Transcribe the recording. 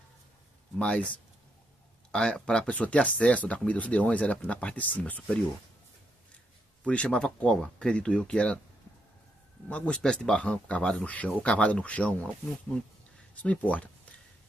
Mas para a pessoa ter acesso da comida dos leões era na parte de cima, superior. Por isso chamava cova. Acredito eu que era alguma espécie de barranco cavado no chão, ou cavada no chão, isso não importa.